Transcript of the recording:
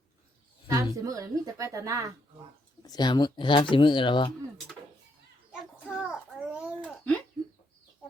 3-4 มื้อน่ะมีแต่ไปแต่นา 4-5 มื้อ 3-4 มื้อแล้วบ่ จับโทษอันนี้แม่